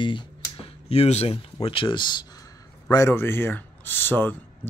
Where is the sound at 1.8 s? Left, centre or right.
Left.